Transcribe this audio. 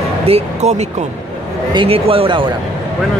De Comic Con en Ecuador ahora. Bueno,